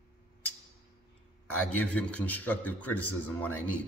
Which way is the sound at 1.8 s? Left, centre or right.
Centre.